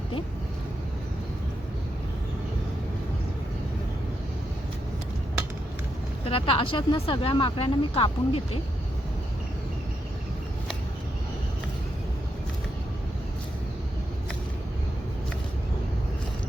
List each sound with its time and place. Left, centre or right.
6.2 s speech: left